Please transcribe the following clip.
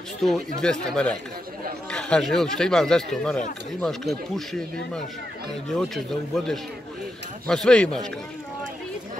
100 i 200 maraka. Kaže on, šta imaš za 100 maraka? Imaš kaj pušenje, imaš kaj gdje hoćeš da ubodeš. Ma sve imaš, kaže.